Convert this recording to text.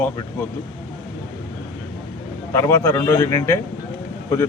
పెట్టుకోవద్దు. తర్వాత రెండోది ఏంటంటే కొద్దిగా.